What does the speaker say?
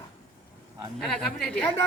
ஏடா கம்யூனிட்டி. ஏண்டா?